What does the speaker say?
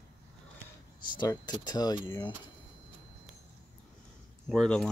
Start to tell you where to line.